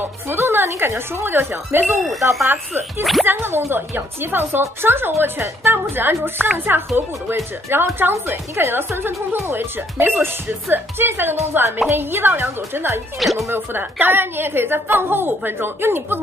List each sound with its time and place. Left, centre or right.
0.3 s a woman's voice: right
3.0 s speech: centre
3.3 s a woman's voice: right
7.7 s a woman's voice: right
13.2 s speech: centre
13.5 s a woman's voice: right